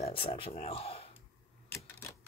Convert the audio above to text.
That aside for now.